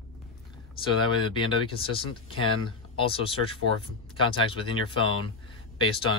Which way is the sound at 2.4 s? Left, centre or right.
Centre.